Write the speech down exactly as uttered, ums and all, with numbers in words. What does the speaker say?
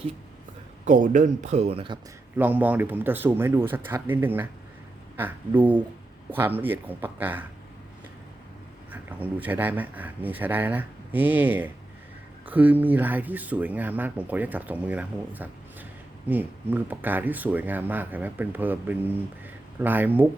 ที่ Golden Pearl นะครับ ลองมองเดี๋ยวผมจะซูมให้ดูชัดๆนิดนึงนะ อ่ะ ดูความละเอียดของปากกา อ่ะลองดูใช้ได้ไหมอ่ะ นี่ใช้ได้แล้วนะ นี่ คือมีลายที่สวยงามมาก ผมขออนุญาตจับสองมือนะมือสับ นี่มือปากกาที่สวยงามมากเห็นไหมเป็น pearl เป็นลายมุก